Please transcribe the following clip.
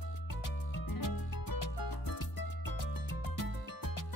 (no speech)